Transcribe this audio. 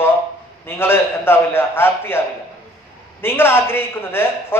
നിങ്ങൾ എന്താവില്ല, ഹാപ്പി ആവില്ല. നിങ്ങൾ ആഗ്രഹിക്കുന്നത്.